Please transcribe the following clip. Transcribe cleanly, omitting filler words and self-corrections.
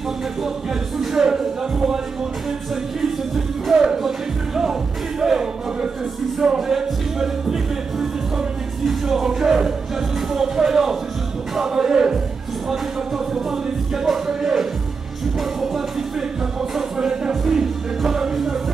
Comme n'importe quel sujet. L'amour à l'ego trip, c'est qui, c'est une vraie. Quand t'es plus là, on primé, on m'avait fait 6 ans. Les MC veulent être primés, plus c'est comme une excision. Ok, j'agis pas en croyant, c'est juste pour travailler. Si je prends des vacances, faut pas des tickets pas payer. Je suis pas trop pacifique, ma conscience me l'interdit. L'économie me